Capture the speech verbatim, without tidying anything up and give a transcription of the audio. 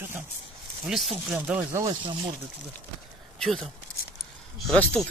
Что там? В лесу прям, давай, залазь прям мордой туда. Что там? Растут.